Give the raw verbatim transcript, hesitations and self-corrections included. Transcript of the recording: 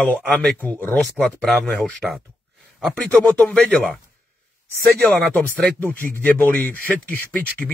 Ameku rozklad právneho štátu. A pritom o tom vedela. Sedela na tom stretnutí, kde boli všetky špičky.